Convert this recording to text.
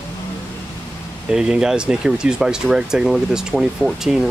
Hey again guys, Nick here with Used Bikes Direct, taking a look at this 2014